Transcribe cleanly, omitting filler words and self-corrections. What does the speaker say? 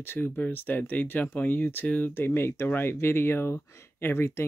YouTubers that they jump on YouTube, they make the right video, everything.